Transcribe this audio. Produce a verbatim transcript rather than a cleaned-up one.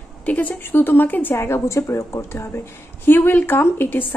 ঠিক আছে? শুধু তোমাকে জায়গা বুঝে প্রয়োগ করতে হবে। He will come, it is.